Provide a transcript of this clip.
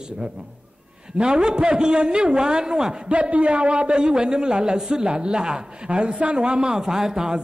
No. Na wopɛ hiani waa no a, da biara wabɛyi w'anim lala su lala ansa na wama 5,000.